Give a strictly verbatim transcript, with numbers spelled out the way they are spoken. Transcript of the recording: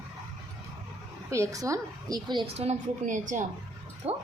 இப்போ x one equal x two prove பண்ணியாச்சா? இப்போது.